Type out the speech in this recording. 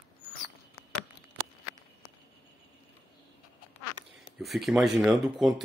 Eu fico imaginando o